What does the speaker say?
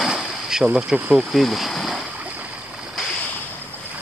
İnşallah çok soğuk değildir.